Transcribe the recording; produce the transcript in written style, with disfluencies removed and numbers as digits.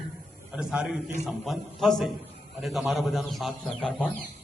અને સારી રીતે સંપન્ન થશે અને તમારા બધાનો સાથ સહકાર પણ.